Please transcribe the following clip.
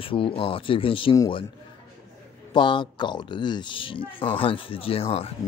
出啊这篇新闻发稿的日期啊和时间哈。